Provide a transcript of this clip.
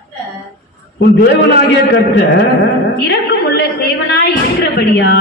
உன் தேவனாகிய கர்த்தர் இரக்கமுள்ள தேவனாய் இருக்கிறபடியா.